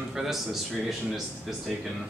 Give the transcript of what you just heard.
For this. So striation is taken